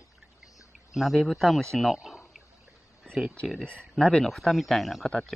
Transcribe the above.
鍋蓋虫の成虫です。鍋の蓋みたいな形。